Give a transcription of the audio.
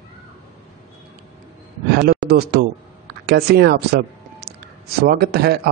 Hello दोस्तों, कैसे हैं आप सब। स्वागत है।